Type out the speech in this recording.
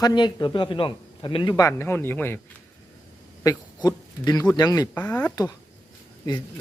คันใหญ่เติบครับพี่น้องถ้ามันอยู่บ้านในเฮานี่ห้วย ไปขุดดินขุดหยังนี่ป๊าดตัว นี่